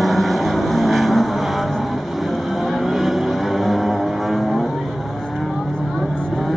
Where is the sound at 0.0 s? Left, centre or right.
Centre.